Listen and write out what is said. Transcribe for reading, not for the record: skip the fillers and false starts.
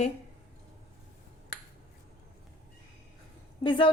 भिजवले.